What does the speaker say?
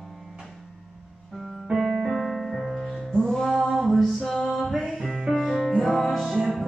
Oh, we're sorry, your ship.